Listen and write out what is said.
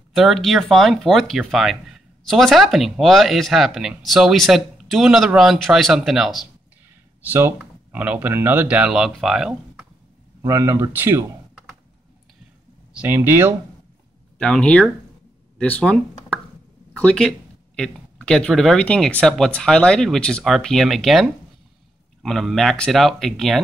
Third gear fine, fourth gear fine. So what's happening? What is happening? So we said, do another run, try something else. So I'm going to open another Datalog file. Run number 2. Same deal. Down here, this one, click it. It gets rid of everything except what's highlighted, which is RPM again. I'm going to max it out again.